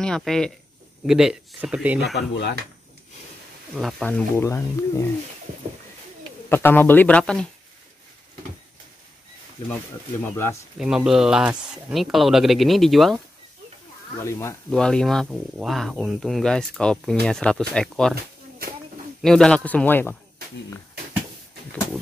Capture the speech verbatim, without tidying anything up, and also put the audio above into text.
Ini apa gede seperti ini? delapan bulan. delapan bulan ya. Pertama beli berapa nih? lima belas. lima belas. Ini kalau udah gede gini dijual? dua puluh lima. dua puluh lima. Wah, untung guys kalau punya seratus ekor. Ini udah laku semua ya, Bang? Mm-mm. Itu.